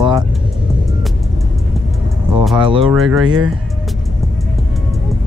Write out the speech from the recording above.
Lot. Little high-low rig right here.